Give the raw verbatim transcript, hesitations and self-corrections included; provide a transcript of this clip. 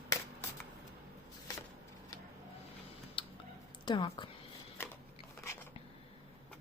Так.